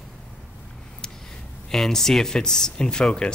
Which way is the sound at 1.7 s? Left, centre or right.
Centre.